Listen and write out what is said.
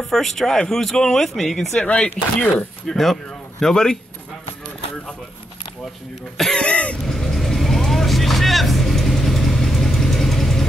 First drive. Who's going with me? You can sit right here. Nope. Nobody? Watching you go. Oh, she shifts!